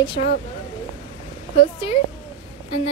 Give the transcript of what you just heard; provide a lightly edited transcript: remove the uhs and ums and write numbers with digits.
Shop poster. And